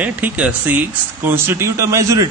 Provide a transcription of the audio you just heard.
ठीक है, 6 constitute a majority.